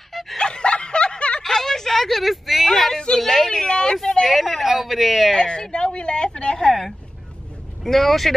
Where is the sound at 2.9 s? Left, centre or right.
Centre.